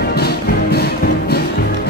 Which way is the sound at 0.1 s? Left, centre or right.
Left.